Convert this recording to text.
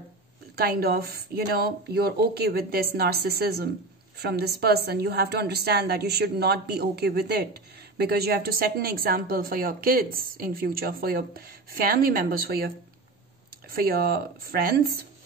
kind of, you know, you're okay with this narcissism from this person. You have to understand that you should not be okay with it, because you have to set an example for your kids in future, for your family members, for your friends.